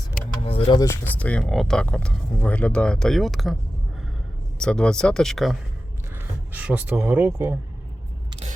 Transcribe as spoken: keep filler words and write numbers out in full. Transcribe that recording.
Ми на зарядочці стоїмо. Отак от виглядає Тойотка. Це двадцяточка шостого року.